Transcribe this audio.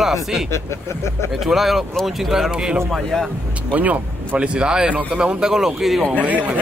Así. Que Chula, yo lo un chin tranquilo. Coño, felicidades, no te me juntes con los que digo.